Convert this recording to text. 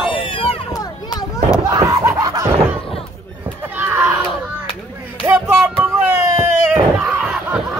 Hip hop parade!